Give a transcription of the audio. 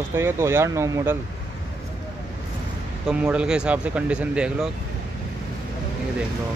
दोस्तों ये 2009 मॉडल, तो मॉडल के हिसाब से कंडीशन देख लो, ये देख लो।